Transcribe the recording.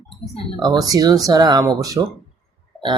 Season ছাড়া আম অবশ্য।